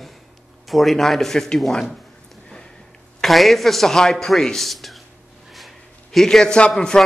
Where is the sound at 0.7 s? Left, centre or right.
Centre.